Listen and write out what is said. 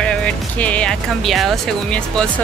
Para ver qué ha cambiado según mi esposo.